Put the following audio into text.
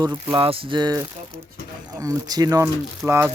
Plus যে chinon plus.